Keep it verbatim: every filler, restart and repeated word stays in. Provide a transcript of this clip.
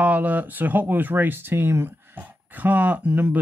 So Hot Wheels Race Team, car number